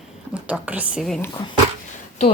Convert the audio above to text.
Отак красивенько.